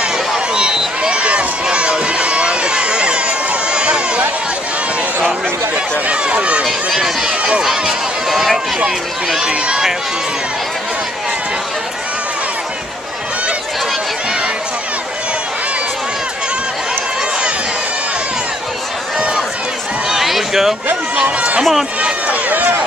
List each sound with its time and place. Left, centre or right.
0.7 s run: centre
6.0 s speech: right
6.6 s speech: centre
8.3 s speech: centre
9.5 s speech: right
19.1 s run: centre
20.1 s a sound: centre
21.4 s speech: right
22.0 s run: right